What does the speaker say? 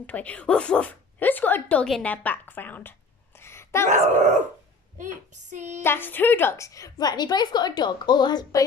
Toy. Woof woof. Who's got a dog in their background? That was. Oopsie. That's two dogs. Right, they both got a dog, or has both.